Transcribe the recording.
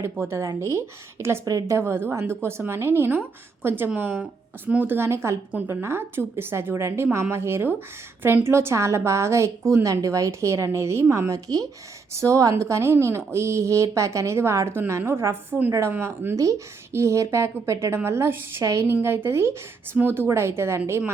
పడిపోతుందండి, ఇట్లా స్ప్రెడ్ అవ్వదు. అందుకోసమనే నేను కొంచెము స్మూత్గానే కలుపుకుంటున్నా. చూపిస్తా చూడండి, మా అమ్మ హెయిర్ ఫ్రంట్లో చాలా బాగా ఎక్కువ ఉందండి వైట్ హెయిర్ అనేది మా అమ్మకి. సో అందుకని నేను ఈ హెయిర్ ప్యాక్ అనేది వాడుతున్నాను. రఫ్ ఉండడం ఉంది, ఈ హెయిర్ ప్యాక్ పెట్టడం వల్ల షైనింగ్ అవుతుంది, స్మూత్ కూడా అవుతుందండి.